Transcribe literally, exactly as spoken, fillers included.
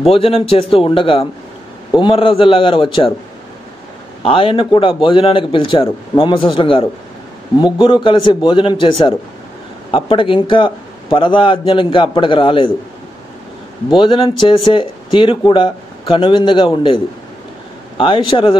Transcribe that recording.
భోజనం చేస్తూ ఉండగా ఉమర్ రజల్లా గారు వచ్చారు. ఆయన్ను కూడా భోజనానికి పిలిచారు మొహమ్మద్ అస్లం గారు. ముగ్గురు కలిసి భోజనం చేశారు. అప్పటికి ఇంకా పరదా ఆజ్ఞలు ఇంకా అప్పటికి రాలేదు. భోజనం చేసే తీరు కూడా కనువిందుగా ఉండేది. ఆయిషా రజ.